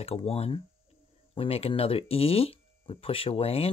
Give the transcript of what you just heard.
Like a 1. We make another E. We push away.